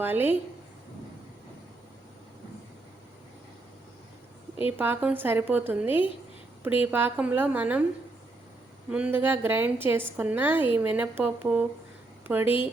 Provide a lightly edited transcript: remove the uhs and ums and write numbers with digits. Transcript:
ఈ పాకం సరిపోతుంది. ఇప్పుడు ఈ పాకంలో మనం ముందుగా గ్రైండ్ చేసుకున్న ఈ మినపప్పు పొడి.